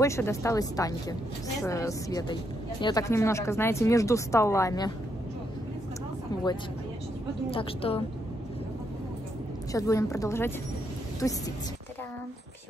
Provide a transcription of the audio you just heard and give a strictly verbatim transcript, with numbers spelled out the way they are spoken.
Больше досталось Таньке с Светой. Я так немножко, знаете, между столами. Вот. Так что сейчас будем продолжать тусить. Та-дам! Все.